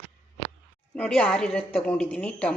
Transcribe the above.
ನೋಡಿ, ಆರಿರೋದು ತೊಗೊಂಡಿದ್ದೀನಿ.